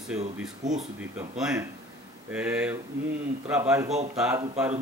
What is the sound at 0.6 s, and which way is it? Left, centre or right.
Speech, right.